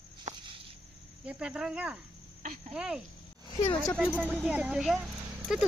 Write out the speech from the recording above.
ಏ ಪೆದ್ರಂಗ, ಏಯ್. चपली.